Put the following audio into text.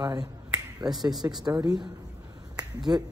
By, let's say 6:30, get